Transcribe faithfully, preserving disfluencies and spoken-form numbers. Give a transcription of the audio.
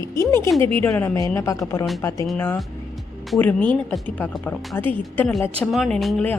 இன்றைக்கி இந்த வீடியோவில் நம்ம என்ன பார்க்க போகிறோம்னு பார்த்தீங்கன்னா, ஒரு மீனை பற்றி பார்க்க போகிறோம். அது இத்தனை லட்சமாக நீங்களே.